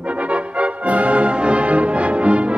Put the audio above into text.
(no speech)